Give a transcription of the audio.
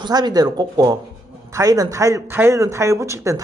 수사비대로 꽂고 타일은 타일 붙일 땐.